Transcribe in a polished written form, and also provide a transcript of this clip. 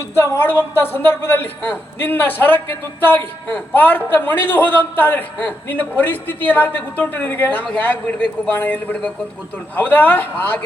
ಯುದ್ಧ ಮಾಡುವಂತ ಸಂದರ್ಭದಲ್ಲಿ ನಿನ್ನ ಶರಕ್ಕೆ ತುತ್ತಾಗಿ ಪಾರ್ಥ ಮಣಿದು ಹೋದಂತಾದ್ರೆ ನಿನ್ನ ಪರಿಸ್ಥಿತಿ ಏನಾಗ್ತದೆ ಗೊತ್ತುಂಟು ನಿನಗೆ? ನಮಗೆ ಹೇಗೆ ಬಿಡ್ಬೇಕು ಬಾಣ, ಎಲ್ಲಿ ಬಿಡ್ಬೇಕು ಅಂತ ಗೊತ್ತುಂಟು. ಹೌದಾ? ಹಾಗೆ.